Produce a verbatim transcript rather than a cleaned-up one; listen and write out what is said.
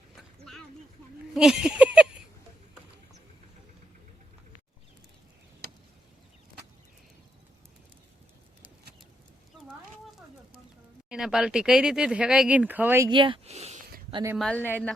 એના પાલટી કઈ રીતે હેકાઈ ગઈ ને ખવાઈ ગયા અને માલને આજના.